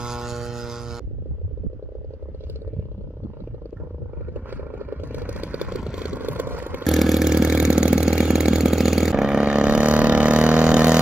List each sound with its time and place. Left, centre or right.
0.0 s music: centre
4.3 s vehicle: right
5.7 s a sound: centre
6.1 s vehicle: right
6.8 s vehicle: centre
7.2 s vehicle: centre